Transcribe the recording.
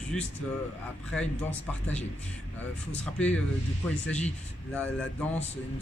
Juste après une danse partagée. Il faut se rappeler de quoi il s'agit. La danse, une